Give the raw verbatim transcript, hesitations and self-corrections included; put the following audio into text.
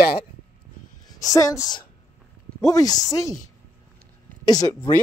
That since what we see, is it real?